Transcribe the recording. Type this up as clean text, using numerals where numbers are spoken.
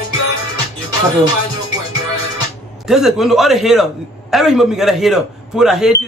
This is going to all the haters. Every human being got a hater. People that hate you.